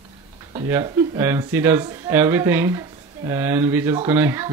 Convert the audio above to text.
Yeah, and she does everything, and we're just gonna.